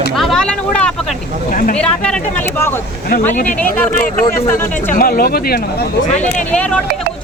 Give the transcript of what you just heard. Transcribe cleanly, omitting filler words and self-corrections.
మా వాళ్ళను కూడా ఆపకండి. మీరు ఆపారంటే మళ్ళీ బాగోదు. మళ్ళీ నేను ఏ ధర్నా ఎక్కడ చేస్తానో నేను చెప్పను. మళ్ళీ నేను ఏ రోడ్డు మీద.